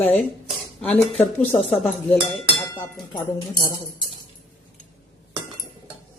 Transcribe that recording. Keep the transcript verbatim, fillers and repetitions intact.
आहे आणि खरपूस असा भाजलेला आहे. आता आपण काढून घेणार आहोत.